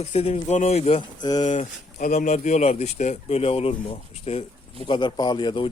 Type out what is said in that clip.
İstediğimiz konu oydu. Adamlar diyorlardı işte böyle olur mu? İşte bu kadar pahalı ya da.